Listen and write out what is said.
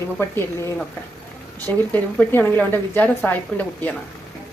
പട്ടിയല്ലേ എന്നൊക്കെ. പക്ഷേങ്കിൽ തെരുവ് പട്ടിയാണെങ്കിൽ അവന്റെ വിചാരം സായിപ്പിന്റെ കുട്ടിയാണ്.